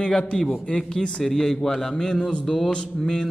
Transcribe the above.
Negativo, x sería igual a menos 2 menos